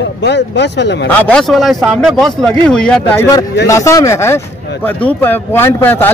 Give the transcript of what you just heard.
बस वाला मारा? हाँ, बस वाला सामने बस लगी हुई है, ड्राइवर नशा में है। 2.45।